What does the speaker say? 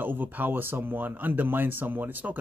Overpower someone, undermine someone. It's not